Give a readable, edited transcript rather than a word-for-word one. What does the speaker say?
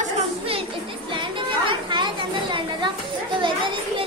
Complete. Its land is a bit higher than the land rock. The weather is very.